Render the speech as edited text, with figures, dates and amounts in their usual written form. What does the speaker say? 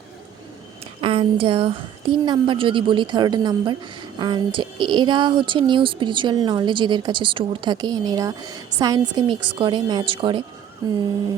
And 3 number যদি বলি, third number, and এরা হচ্ছে new spiritual knowledge এদের কাছে স্টোর থাকে। এরা সায়েন্সকে মিক্স করে, ম্যাচ করে।